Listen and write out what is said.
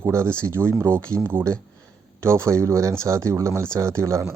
കൂടാതെ സിജോയും റോക്കിയും കൂടെ ടോപ്പ് 5-ൽ വരാൻ സാധ്യതയുള്ള മത്സരാർത്ഥികളാണ്.